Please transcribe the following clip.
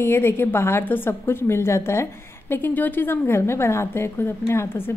ये देखिए बाहर तो सब कुछ मिल जाता है, लेकिन जो चीज़ हम घर में बनाते हैं, खुद अपने हाथों से।